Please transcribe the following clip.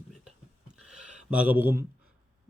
마가복음.